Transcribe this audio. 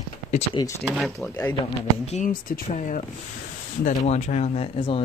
HDMI plug. I don't have any games to try out that I want to try on that, as long